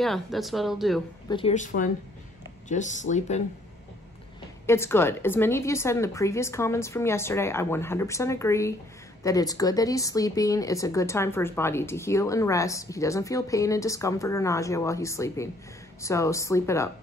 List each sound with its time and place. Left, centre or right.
0.0 s speech: centre
1.3 s speech: left
4.6 s a woman's voice: centre